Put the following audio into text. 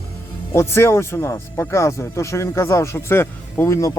Оце ось у нас показує. То, що він казав, що це повинно.